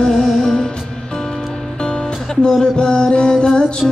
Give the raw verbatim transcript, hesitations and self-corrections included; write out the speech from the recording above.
너를 바래다.